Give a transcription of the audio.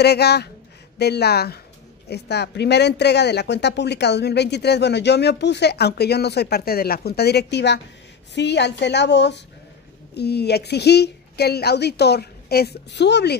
Entrega de esta primera entrega de la cuenta pública 2023, bueno, yo me opuse, aunque yo no soy parte de la junta directiva, sí alcé la voz y exigí que el auditor es su obligación.